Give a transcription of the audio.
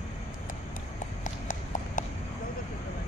(no speech)